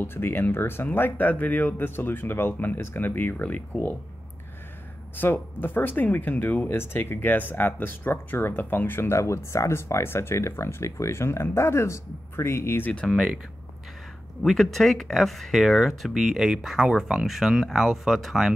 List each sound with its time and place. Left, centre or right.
0.0 s speech: left
2.0 s speech: left
3.7 s speech: left
5.1 s speech: left
6.7 s speech: left
9.1 s speech: left
10.0 s speech: left
13.0 s speech: centre
14.6 s speech: centre
16.1 s speech: centre